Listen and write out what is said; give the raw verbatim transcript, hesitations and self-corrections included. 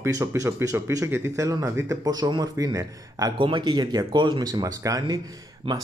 Πίσω, πίσω, πίσω, πίσω, γιατί θέλω να δείτε πόσο όμορφη είναι. Ακόμα και για διακόσμηση μας κάνει. Μας